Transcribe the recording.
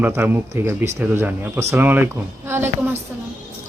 আমরা তার মুখ থেকে বিস্তারিত জানি। আপু, আসসালামু আলাইকুম। ওয়ালাইকুম আসসালাম।